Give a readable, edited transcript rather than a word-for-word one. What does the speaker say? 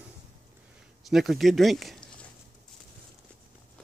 Snickers, get a drink.